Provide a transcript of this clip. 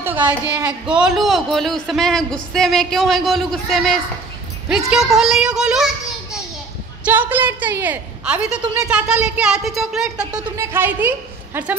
तो गाइस ये है गोलू, और गोलू उस समय है गुस्से में। क्यों है गोलू गुस्से में? फ्रिज क्यों खोल रही हो गोलू? चॉकलेट चाहिए। अभी तो तुमने चाचा लेके आए थे चॉकलेट, तब तो तुमने खाई थी। हर समय।